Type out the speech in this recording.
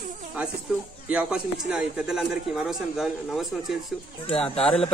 ఆశిస్తూ ఈ అవకాశం ఇచ్చిన ఈ పెద్దలందరికీ మరోసారి నమస్కారం చేస్తూ. దారుల.